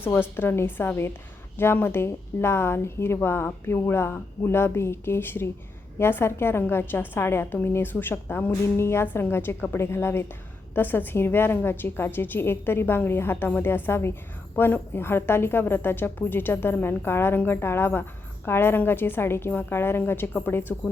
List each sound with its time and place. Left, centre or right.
0.0 s a woman's voice: left